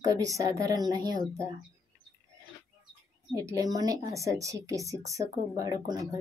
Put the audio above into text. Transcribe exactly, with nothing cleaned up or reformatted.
કભી સાધારણ નહીં હોતા. એટલે મને આશા છે કે શિક્ષકો બાળકોના.